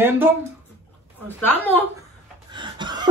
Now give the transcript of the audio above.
Estamos.